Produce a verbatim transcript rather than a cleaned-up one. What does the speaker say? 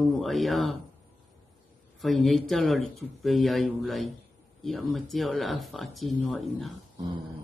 Ai a fai nei Tala o le Tupe ia Iulai, ia matea o le a faatino ai i ina.